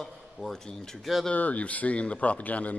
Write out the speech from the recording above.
working together. You've seen the propaganda in